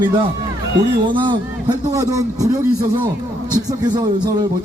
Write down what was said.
우리 워낙 활동하던 구력이 있어서 즉석에서 연설을.